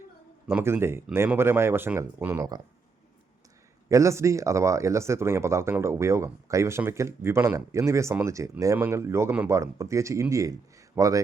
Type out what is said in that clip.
നമുക്കിതിന്റെ നിയമപരമായ വശങ്ങൾ ഒന്ന് നോക്കാം. LSD അഥവാ LSA തുടങ്ങിയ പദാർത്ഥങ്ങളുടെ ഉപയോഗം, കൈവശം വയ്ക്കൽ, വിപണനം എന്നിവയെ സംബന്ധിച്ച് നിയമങ്ങൾ ലോകമെമ്പാടും, പ്രത്യേകിച്ച് ഇന്ത്യയിൽ വളരെ